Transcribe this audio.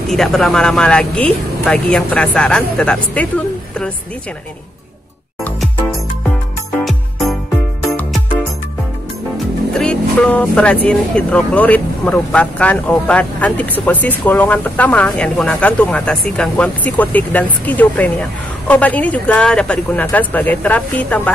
Tidak berlama-lama lagi, bagi yang penasaran tetap stay tune terus di channel ini. Trifluoperazine hidroklorid merupakan obat antipsikosis golongan pertama yang digunakan untuk mengatasi gangguan psikotik dan skizofrenia. Obat ini juga dapat digunakan sebagai terapi tambahan.